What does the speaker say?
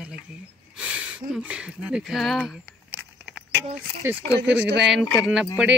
दिखा, इसको फिर ग्राइंड करना पड़ेगा।